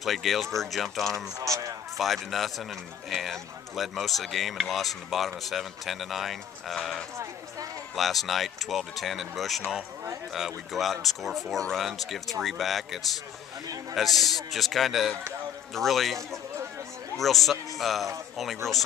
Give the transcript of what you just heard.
Played Galesburg, jumped on them 5-0, and led most of the game and lost in the bottom of the seventh, 10-9. Last night, 12-10 in Bushnell. We'd go out and score 4 runs, give 3 back. That's just kind of the only real.